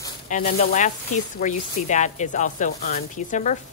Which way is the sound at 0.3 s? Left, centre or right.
Left.